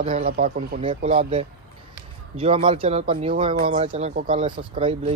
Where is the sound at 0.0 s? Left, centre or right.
Right.